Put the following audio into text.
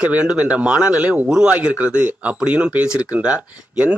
வேண்டும் என்ற மனநிலை உருவாகி இருக்கிறது அப்படின்னு பேசியிருக்கின்றார். எந்த